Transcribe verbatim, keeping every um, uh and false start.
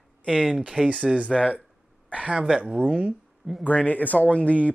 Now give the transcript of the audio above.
in cases that have that room. Granted, installing the